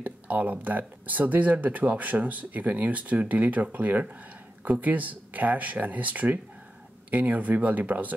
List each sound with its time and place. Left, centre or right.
0.0 s speech: right